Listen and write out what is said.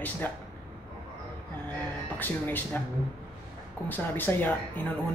Isda. Paksiw nga isda. Kung sa Bisaya, inun.